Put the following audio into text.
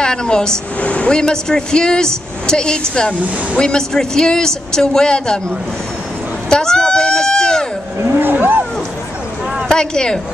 Animals. We must refuse to eat them. We must refuse to wear them. That's what we must do. Thank you.